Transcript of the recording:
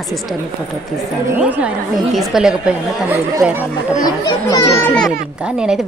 సిస్టర్ని ఫోటో తీశాను. నేను తీసుకోలేకపోయాను, తను వెళ్ళిపోయారు అనమాట. బాగా మళ్ళీ వెళ్ళలేదు. ఇంకా నేనైతే.